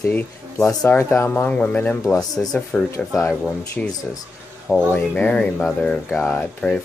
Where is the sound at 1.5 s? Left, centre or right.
Centre.